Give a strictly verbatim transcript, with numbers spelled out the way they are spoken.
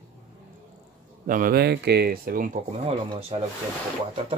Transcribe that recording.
Déjame ver que se ve un poco mejor. Vamos a echarle un poco hasta atrás.